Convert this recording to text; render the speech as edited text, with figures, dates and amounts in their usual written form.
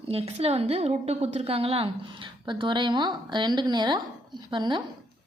எக்ஸில் வந்து ரூட் 2 கொடுத்துருக்காங்களா? இப்போ தோராயமாக ரெண்டுக்கு நேராக பாருங்கள்.